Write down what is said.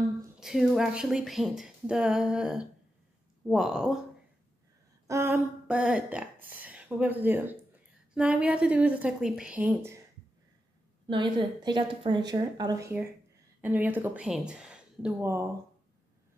To actually paint the wall. But that's what we have to do. So now what we have to do is technically paint. No, you have to take out the furniture out of here, and then we have to go paint the wall.